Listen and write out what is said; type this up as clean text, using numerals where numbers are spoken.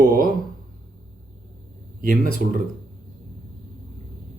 என்ன சொல்கிறது?